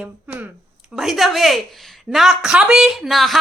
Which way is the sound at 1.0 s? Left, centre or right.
Centre.